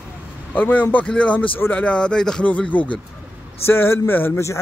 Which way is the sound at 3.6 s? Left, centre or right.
Left.